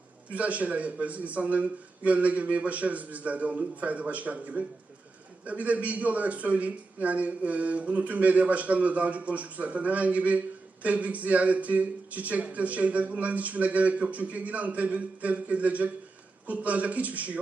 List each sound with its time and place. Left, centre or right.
0.3 s speech: right